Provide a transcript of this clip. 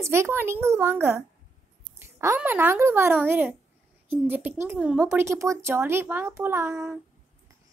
வேகமாக நீங்களும் வாங்க. ஆமாம், நாங்களும் வரோம். இரு, இந்த பிக்னிக் ரொம்ப பிடிக்க போகுது. ஜாலி, வாங்க போகலாம்.